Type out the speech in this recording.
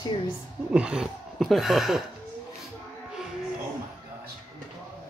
Cheers. Oh my gosh.